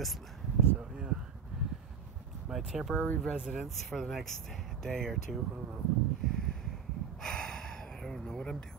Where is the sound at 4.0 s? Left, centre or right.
Centre.